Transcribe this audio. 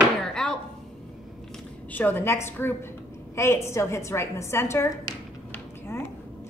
Mirror out. Show the next group. Hey, it still hits right in the center. Okay.